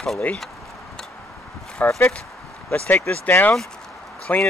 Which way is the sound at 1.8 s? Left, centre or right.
Left.